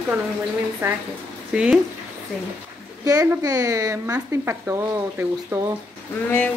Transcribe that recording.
Con un buen mensaje. ¿Sí? Sí. ¿Qué es lo que más te impactó, te gustó? Me